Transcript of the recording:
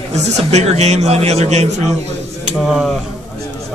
Is this a bigger game than any other game for you?